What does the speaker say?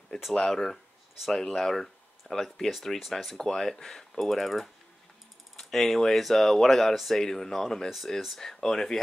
It's louder, slightly louder. I like the PS3, it's nice and quiet, but whatever. Anyways, what I gotta say to Anonymous is, oh, and if you